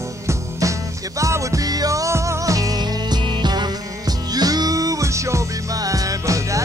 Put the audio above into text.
If I would be yours, you would sure be mine. But that